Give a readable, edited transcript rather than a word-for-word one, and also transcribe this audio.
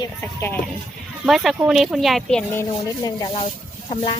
สแกน เมื่อสักครู่นี้คุณยายเปลี่ยนเมนูนิดนึงเดี๋ยวเราชำระ